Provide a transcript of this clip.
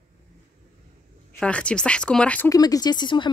فاختي بصحتكم وراحتكم كما قلتي يا سي محمد.